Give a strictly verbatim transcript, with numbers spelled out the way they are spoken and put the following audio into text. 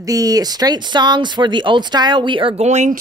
The straight songs for the old style, we are going